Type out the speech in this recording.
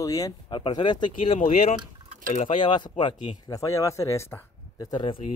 Bien, al parecer este aquí le movieron. La falla va a ser por aquí. La falla va a ser esta, de este refri.